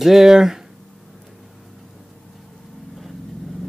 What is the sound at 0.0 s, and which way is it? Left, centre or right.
Speech, centre.